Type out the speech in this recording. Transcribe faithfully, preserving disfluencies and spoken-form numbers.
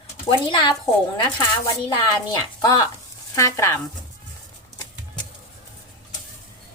วานิลาผงนะคะวานิลาเนี่ยก็ ห้า กรัม